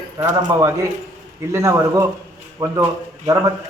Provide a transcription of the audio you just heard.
ಪ್ರಾರಂಭವಾಗಿ ಇಲ್ಲಿನವರೆಗೂ ಒಂದು ಧರ್ಮ.